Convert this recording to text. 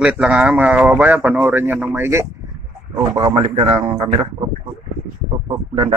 Saglit lang ha, mga kababayan, panoorin nyo ng maigi. Oh, baka malibda ng kamera. Op, op, op, op, dandan.